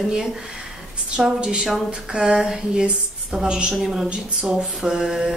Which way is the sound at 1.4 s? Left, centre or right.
Centre.